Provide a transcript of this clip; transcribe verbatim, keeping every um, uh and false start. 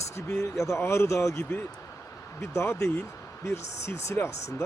Gibi ya da Ağrı Dağı gibi bir dağ değil, bir silsile aslında.